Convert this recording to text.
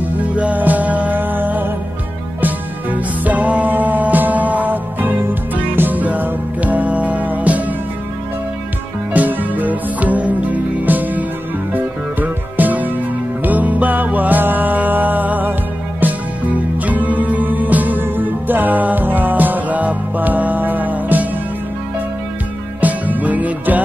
Kuburan desa ku tinggalkan bersendiri, membawa juta harapan, mengejar.